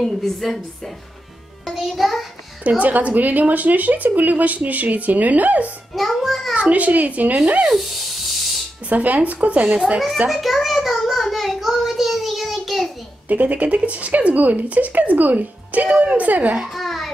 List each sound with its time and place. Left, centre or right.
0.0 s a child's voice: centre
1.7 s a child's voice: centre
2.8 s a woman's voice: right
6.2 s a child's voice: centre
6.5 s speech: right
7.7 s music: centre
8.8 s speech: right
10.3 s a child's voice: centre
11.1 s child singing: centre
13.3 s speech: right
16.6 s a sound: centre